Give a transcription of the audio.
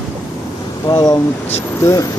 Palamut çıktı.